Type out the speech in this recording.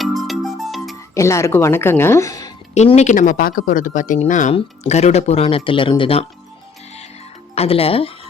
எல்லாருக்கும் வணக்கங்க. இன்றைக்கி நம்ம பார்க்க போகிறது பார்த்திங்கன்னா கருட புராணத்திலிருந்து தான். அதில்